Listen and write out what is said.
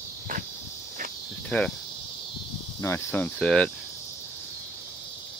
Just had a nice sunset.